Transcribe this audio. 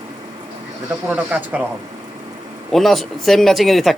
এটা পুরোটা কাজ করা হবে। ওনা সেম ম্যাচিং এরই থাকছে।